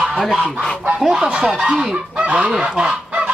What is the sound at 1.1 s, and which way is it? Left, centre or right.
Speech, centre.